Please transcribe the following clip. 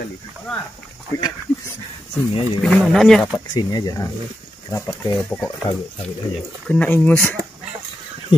Sini aja. Gimana ya? Rapat ke sini aja. Ha. Rapat ke pokok sawit aja. Kena ingus.